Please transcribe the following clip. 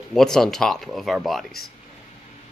What's on top of our bodies?